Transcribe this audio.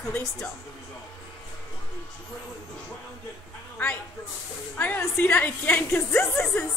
Kalisto. I gotta see that again because this is